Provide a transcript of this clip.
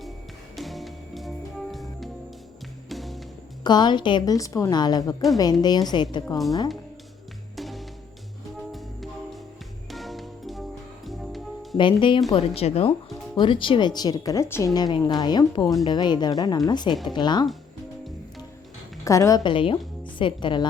1/4 table spoon அளவுக்கு வெந்தயம் சேர்த்துக்கோங்க. வெந்தயம் பொரிச்சதும் உரித்து வச்சிருக்கிற சின்ன வெங்காயம் பூண்டுவை இதோட நம்ம சேர்த்துக்கலாம். கருவேப்பிலையும் சேர்த்துடலாம்.